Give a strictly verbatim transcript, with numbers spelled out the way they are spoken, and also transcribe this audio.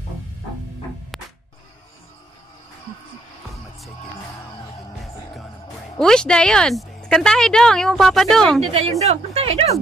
Wish dayon. Kantahi dong, imong papa dong. Dayon dong, kantahi dong.